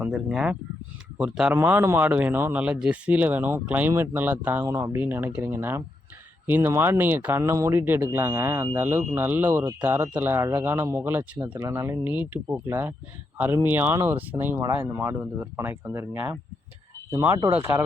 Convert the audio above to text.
வந்துருங்க. ஒரு தரமான மாடு வேணும், நல்லா ஜெர்சியில் வேணும், கிளைமேட் நல்லா தாங்கணும் அப்படின்னு நினைக்கிறீங்கன்னா இந்த மாடு நீங்கள் கண்ணை மூடிட்டு எடுக்கலாங்க. அந்த அளவுக்கு நல்ல ஒரு தரத்தில், அழகான முகலட்சணத்தில், நல்ல நீட்டு போக்கில் அருமையான ஒரு சினை மாடாக இந்த மாடு வந்து விற்பனைக்கு வந்துருங்க. இந்த மாட்டோட கறவை.